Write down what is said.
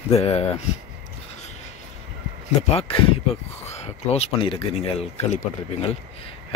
இந்த பார்க் இப்போ க்ளோஸ் பண்ணியிருக்கு, நீங்கள் கேள்விப்பட்டிருப்பீங்கள்.